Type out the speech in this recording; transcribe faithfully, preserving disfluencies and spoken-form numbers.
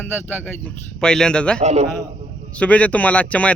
अंदाज टाकायची. पहिल्यांदाच आहे. शुभेच्छा तुम्हाला आजच्या.